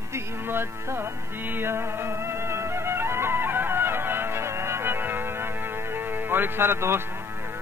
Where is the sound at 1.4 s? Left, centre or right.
Right.